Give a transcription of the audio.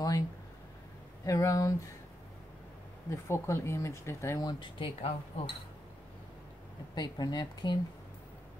Going around the focal image that I want to take out of a paper napkin.